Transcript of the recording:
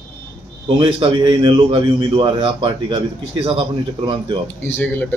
कांग्रेस का भी है, इनेलो का भी उम्मीदवार है, आप पार्टी का भी, तो किसके साथ अपनी टक्कर मानते हो आप? इसे के लिए।